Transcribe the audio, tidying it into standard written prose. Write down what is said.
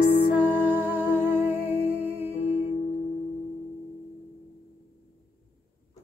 Side.